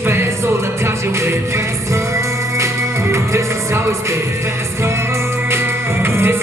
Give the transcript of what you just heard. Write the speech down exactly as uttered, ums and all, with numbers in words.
Fast 올라타지 with This is how it's been. This.